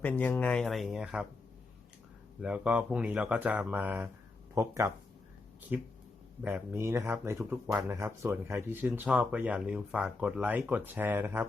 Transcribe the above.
เป็นยังไงอะไรอย่างเงี้ยครับ แล้วก็พรุ่งนี้เราก็จะมาพบกับ คลิป แบบนี้นะครับในทุกๆวันนะครับ ส่วนใครที่ชื่นชอบก็อย่าลืมฝากกดไลค์กดแชร์นะครับ